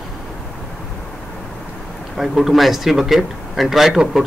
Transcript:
I go to my S3 bucket and try to upload.